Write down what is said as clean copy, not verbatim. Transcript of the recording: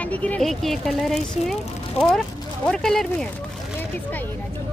एक ये कलर है इसमें, और कलर भी है।